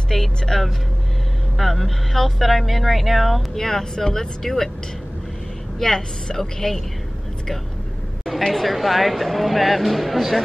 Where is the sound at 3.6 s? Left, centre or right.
Centre.